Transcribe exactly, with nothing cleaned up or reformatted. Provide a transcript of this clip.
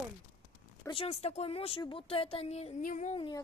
Причем с такой мощью, будто это не, не молния.